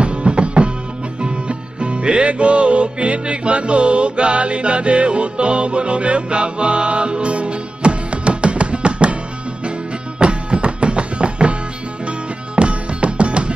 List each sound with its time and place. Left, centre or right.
0.0 s music: right
10.1 s music: right
12.5 s music: right